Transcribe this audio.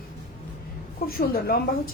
খুব সুন্দর, লম্বা হচ্ছে।